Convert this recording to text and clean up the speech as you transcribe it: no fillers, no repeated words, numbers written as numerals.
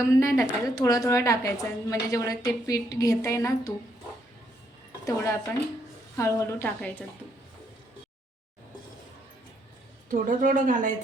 नाही टाकायचं, थोडं थोडं टाकायचं. म्हणजे जेवढं ते पीठ घेत आहे ना तूप, तेवढं आपण हळूहळू टाकायचं तूप. थोडं थोडं घालायचं.